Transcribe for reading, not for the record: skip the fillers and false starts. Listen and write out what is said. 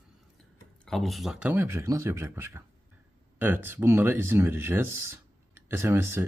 Kablosuz aktarma yapacak. Nasıl yapacak başka? Evet, bunlara izin vereceğiz. SMS'e.